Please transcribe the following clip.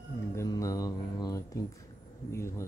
And then I think these must.